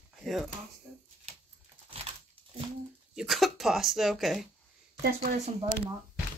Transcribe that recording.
Yeah. Pasta. You cook pasta, okay. That's why there's some bone mark.